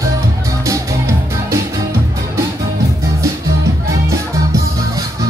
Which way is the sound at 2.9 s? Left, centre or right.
Right.